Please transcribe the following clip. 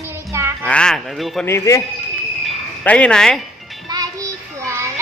เมริกาครับ เดี๋ยวดูคนนี้สิ ได้ที่ไหน ได้ที่เขื่อน